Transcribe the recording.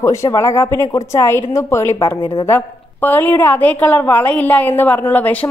ആഘോഷിച്ച വളകാപ്പിനെ കുറിച്ചായിരുന്നു പേളി പറഞ്ഞിരുന്നത്. പേളിയുടെ അതേ കളർ വളയില്ല എന്ന് പറഞ്ഞുള്ള വിഷമ.